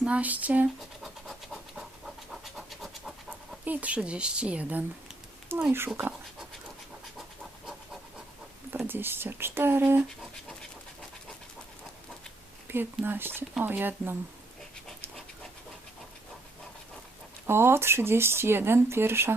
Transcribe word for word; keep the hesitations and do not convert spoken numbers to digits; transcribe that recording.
Piętnaście i trzydzieści jeden. No i szukamy. dwadzieścia cztery, piętnaście, o jedną. O, trzydzieści jeden, pierwsza.